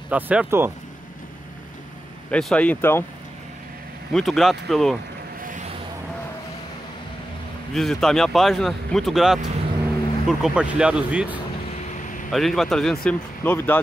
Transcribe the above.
Tá certo? É isso aí então. Muito grato pelo visitar minha página, muito grato por compartilhar os vídeos. A gente vai trazendo sempre novidades.